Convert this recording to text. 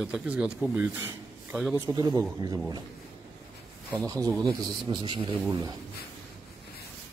იატაკის გათბობით. კაი გადაწყვეტილება გვაქვს მიღებული. ხანდახან ზოგადად ესეც პრინციპში მიღებულია.